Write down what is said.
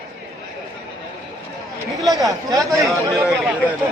निघला का?